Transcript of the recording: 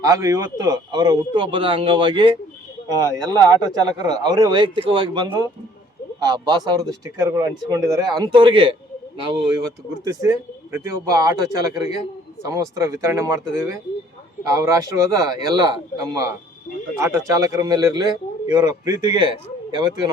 ಹಾಗೂ ಇವತ್ತು ಅವರ ಹುಟ್ಟುಹಬ್ಬದ ಅಂಗವಾಗಿ ಎಲ್ಲ ಆಟೋ ಚಾಲಕರು ಅವರೇ ವೈಯಕ್ತಿಕವಾಗಿ ಬಂದು ಆ ಬಾಸ್ ಅವರದ್ದು ಸ್ಟಿಕ್ಕರ್ಗಳು ಅಂಟಿಸ್ಕೊಂಡಿದ್ದಾರೆ. ಅಂಥವ್ರಿಗೆ ನಾವು ಇವತ್ತು ಗುರುತಿಸಿ ಪ್ರತಿಯೊಬ್ಬ ಆಟೋ ಚಾಲಕರಿಗೆ ಸಮವಸ್ತ್ರ ವಿತರಣೆ ಮಾಡ್ತಿದ್ದೀವಿ. ಅವರ ಆಶೀರ್ವಾದ ಎಲ್ಲ ನಮ್ಮ ಆಟೋ ಚಾಲಕರ ಮೇಲಿರಲಿ. ಇವರ ಪ್ರೀತಿಗೆ ಯಾವತ್ತಿಗೂ.